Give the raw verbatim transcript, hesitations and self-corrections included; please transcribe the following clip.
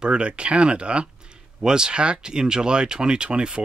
Alberta, Canada, was hacked in July twenty twenty-four.